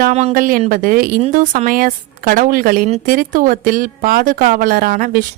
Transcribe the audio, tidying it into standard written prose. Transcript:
கிராமங்கள் என்பது இந்து சமய கடவுள்களின் திரித்துவத்தில் பாதுகாவலரான விஷ்ணு.